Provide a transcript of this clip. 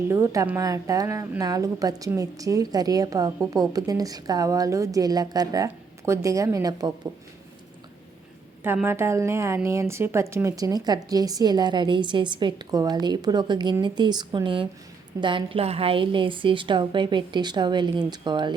టమాటా, 4 పచ్చిమిర్చి, కరివేపాకు, పోపు దినుసులు కావాలు, జీలకర్ర, కొద్దిగా మినపప్పు. టమాటాలని, ఆనియన్స్, పచ్చిమిర్చిని కట్ చేసి ఇలా రెడీ చేసి పెట్టుకోవాలి. ఇప్పుడు ఒక గిన్నె తీసుకుని దాంట్లో ఆయిల్ వేసి స్టవ్ పై పెట్టి స్టవ్ వెలిగించుకోవాలి.